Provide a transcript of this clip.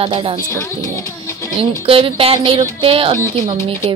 ज़्यादा डांस करती है। इनके भी पैर नहीं रुकते और उनकी मम्मी के।